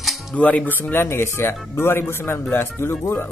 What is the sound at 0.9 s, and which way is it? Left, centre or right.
Speech, left.